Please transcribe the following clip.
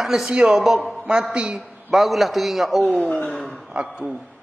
Manusio mati, barulah teringat, oh, aku.